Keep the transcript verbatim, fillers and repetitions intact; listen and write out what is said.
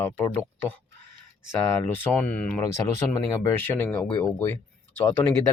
Produkto sa Luzon, murag sa Luzon man ni nga version ning ugoy-ugoy. So ato ning gidala.